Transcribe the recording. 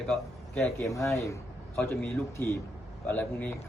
ก็แก้เกมให้เขาจะมีลูกถีบอะไรพวกนี้